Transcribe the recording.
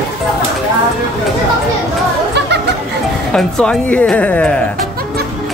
很专业。